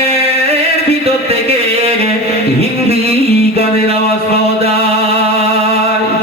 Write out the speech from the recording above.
ভিতর থেকে হিন্দি গানের আওয়াজ পাওয়া যায়।